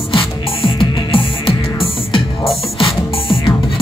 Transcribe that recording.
(no speech)